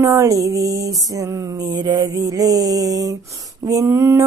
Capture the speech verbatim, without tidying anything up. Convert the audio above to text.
ஒளி வீசும் இரவிலே விண்ணோ.